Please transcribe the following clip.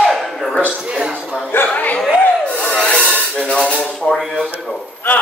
In the rest of the days of my life. It's been almost 40 years ago.